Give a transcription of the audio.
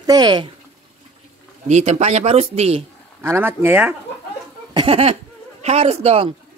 Di tempatnya Pak Rusdi. Alamatnya ya. Harus dong.